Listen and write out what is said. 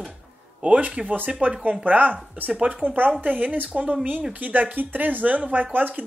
Hoje que você pode comprar um terreno nesse condomínio que daqui 3 anos vai quase que